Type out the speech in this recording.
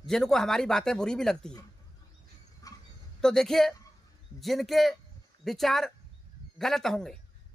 जिनको हमारी बातें बुरी भी लगती हैं। तो देखिए, जिनके विचार गलत होंगे।